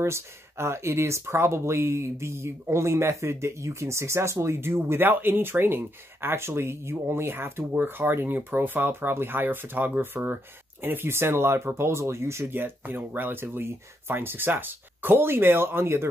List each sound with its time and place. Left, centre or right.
0.0 s speech: right
12.5 s speech: right